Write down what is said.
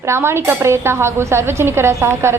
ಪ್ರಾಮಾಣಿಕ ಪ್ರಯತ್ನ ಹಾಗೂ ಸಾರ್ವಜನಿಕರ ಸಹಕಾರ.